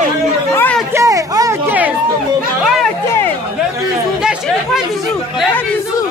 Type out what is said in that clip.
Oyo te, oyo te, oyo te. Deshini, prends bisou, prends bisou.